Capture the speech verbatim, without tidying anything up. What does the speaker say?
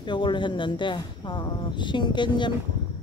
요걸로 했는데 어, 신개념.